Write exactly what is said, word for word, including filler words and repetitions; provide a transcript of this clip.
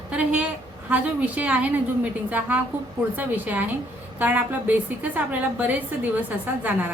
तर हे हा जो विषय आहे ना झूम मीटिंगचा, हा खूप पुढचा विषय आहे, कारण आपला बेसिकच आपल्याला बरेच दिवस असा जाणार.